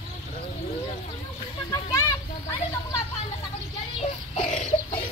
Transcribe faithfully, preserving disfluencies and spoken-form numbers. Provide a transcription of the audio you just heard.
Ano ba kumapanas ako ni Jali?